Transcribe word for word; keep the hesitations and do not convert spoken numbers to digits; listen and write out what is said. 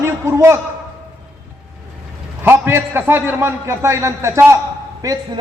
जाणीवपूर्वक हा पेच कसा निर्माण करता येईल आणि त्याच्या पेच.